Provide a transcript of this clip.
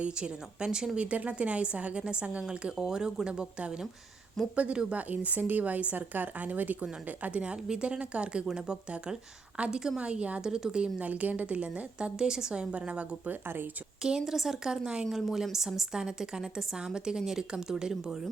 അറിയിച്ചിരുന്നു. പെൻഷൻ വിതരണത്തിനായി സഹകരണ സംഘങ്ങൾക്ക് ഓരോ ഗുണഭോക്താവിനും 30 രൂപ ഇൻസെന്റീവായി സർക്കാർ അനുവദിക്കുന്നുണ്ട്. അതിനാൽ വിതരണക്കാർക്ക് ഗുണഭോക്താക്കൾ അധികമായി യാതൊരു തുകയും നൽകേണ്ടതില്ലെന്ന് തദ്ദേശ സ്വയംഭരണ വകുപ്പ് അറിയിച്ചു. കേന്ദ്ര സർക്കാർ നയങ്ങൾ മൂലം സംസ്ഥാനത്ത് കനത്ത സാമ്പത്തിക ഞെരുക്കം തുടരുമ്പോഴും.